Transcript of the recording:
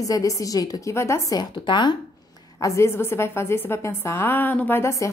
Fizer desse jeito aqui, vai dar certo, tá? Às vezes você vai fazer, você vai pensar, ah, não vai dar certo.